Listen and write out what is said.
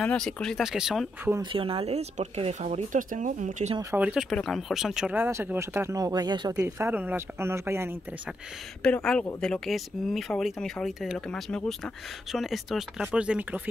Así cositas que son funcionales, porque de favoritos tengo muchísimos favoritos, pero que a lo mejor son chorradas o que vosotras no vayáis a utilizar o no os vayan a interesar. Pero algo de lo que es mi favorito y de lo que más me gusta son estos trapos de microfibra.